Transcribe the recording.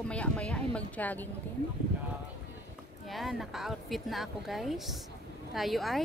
Maya-maya ay mag-jogging din. Yan, naka-outfit na ako, guys. Tayo ay